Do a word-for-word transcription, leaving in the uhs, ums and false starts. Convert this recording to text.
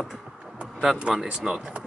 That one is not.